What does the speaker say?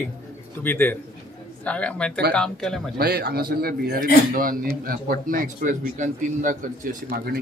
To be there. हांवें मागीर तें काम केलें म्हाजें. भाई, हांगासरल्या बिहारी बांधवांनी पटना एक्सप्रेस विकान तीनदा करची अशी मागणी.